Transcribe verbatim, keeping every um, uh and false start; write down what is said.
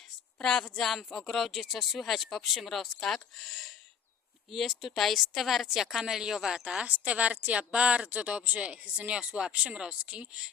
Sprawdzam w ogrodzie, co słychać po przymrozkach. Jest tutaj stewarcja kameliowata. Stewarcja bardzo dobrze zniosła przymrozki.